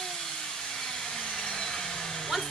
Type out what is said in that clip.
Once